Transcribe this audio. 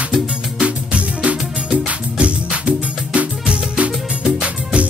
(no speech)